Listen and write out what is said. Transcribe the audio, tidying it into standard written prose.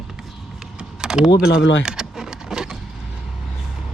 โอ้เป็นรอยเป็นรอย